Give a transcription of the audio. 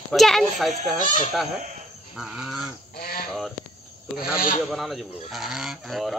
Small size का है, छोटा है। और तुम यहाँ वीडियो बनाना जरूर। और।